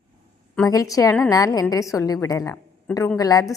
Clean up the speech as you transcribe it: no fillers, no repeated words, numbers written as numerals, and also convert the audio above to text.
மகிழ்ச்சியான நாள் என்றே சொல்லிவிடலாம். இன்று உங்கள்.